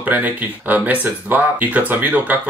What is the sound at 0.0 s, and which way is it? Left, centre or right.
Speech, right.